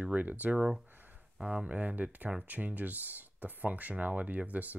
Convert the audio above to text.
Right at 0, and it kind of changes the functionality of this.